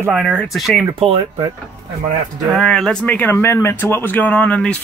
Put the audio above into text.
Headliner. It's a shame to pull it, but I'm gonna have to do it. All right, let's make an amendment to what was going on in these.